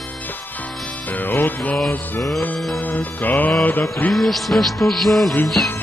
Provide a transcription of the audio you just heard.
Te odlaze kada kriješ sve što želiš.